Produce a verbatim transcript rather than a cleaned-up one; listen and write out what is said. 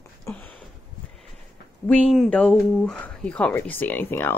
Window. You can't really see anything else.